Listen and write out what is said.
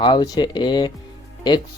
ભાવ છે એ એક.